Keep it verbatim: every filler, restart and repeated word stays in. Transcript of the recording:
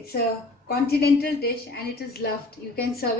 It's a continental dish and it is loved. You can serve